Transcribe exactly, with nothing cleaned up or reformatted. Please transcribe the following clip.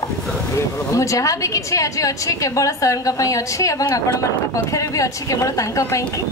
ମୁଁ ଯାହା ବି କିଛି ଆଜି ଅଛି, କେବଳ ସାର୍ଙ୍କ ପାଇଁ ଅଛି ଏବଂ ଆପଣମାନଙ୍କ ପକ୍ଷରେ ବି ଅଛି କେବଳ ତାଙ୍କ ପାଇଁ କି।